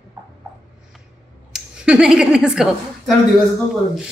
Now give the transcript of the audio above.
नहीं करनी इसको। कर दी वैसे तो।